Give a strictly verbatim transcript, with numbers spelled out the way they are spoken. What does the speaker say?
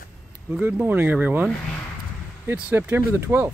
Well, good morning, everyone. It's September the twelfth.